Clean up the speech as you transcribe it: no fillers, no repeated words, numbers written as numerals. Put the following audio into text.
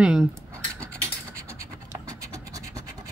Thing.